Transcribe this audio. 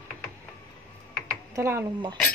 طلع على أمها.